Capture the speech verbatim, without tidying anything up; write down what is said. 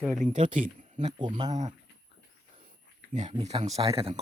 จอลิงเจ้าถิ่นน่ากลัวมาก เนี่ยมีทางซ้ายกับทาง